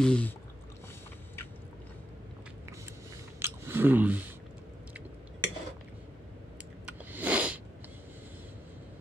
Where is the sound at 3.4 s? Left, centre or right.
Centre.